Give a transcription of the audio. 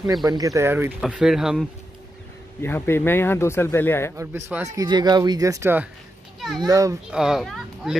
में बन के तैयार हुई। और फिर हम यहाँ पे, मैं यहाँ 2 साल पहले आया और विश्वास कीजिएगा, we just love.